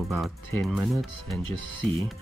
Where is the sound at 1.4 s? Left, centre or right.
Right.